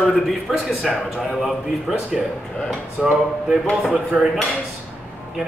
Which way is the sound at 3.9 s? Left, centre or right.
Right.